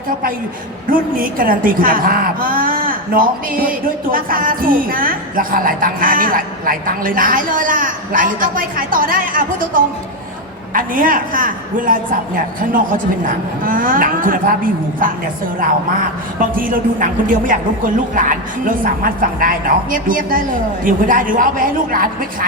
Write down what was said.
เข้าไปรุ่นนี้การันตีคุณภาพ อ่า เนาะ ของดี ด้วยตัว ราคา จับที่ ถูกนะ ราคาหลายตังค์นะ ค่ะ นี่หลายหลายตังค์เลยนะ หลายเลยล่ะ หลายเลย เอาไปขายต่อได้อ่ะพูดตรง อันเนี้ย ค่ะ เวลาจับเนี่ยข้างนอกเขาจะเป็นหนัง อ่า หนังคุณภาพดีหูฟังเนี่ย surround มาก บางทีเราดูหนังคนเดียวไม่อยากรบกวนลูกหลาน เราสามารถฟังได้เนาะ ๆ เงียบๆได้เลย เดี๋ยวก็ได้หรือว่าเอาไปให้ลูกหลานไปขาย